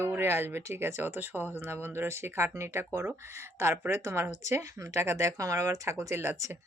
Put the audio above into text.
উড়ে আসবে, ঠিক আছে, অত সহজ না বন্ধুরা। সে খাটনিটা করো, তারপরে তোমার হচ্ছে টাকা। দেখো আমার আবার ছাগল চিল্লাচ্ছে।